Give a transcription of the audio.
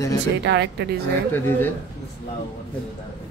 এটা আরেকটা ডিজাইন। একটা ডিজাইন।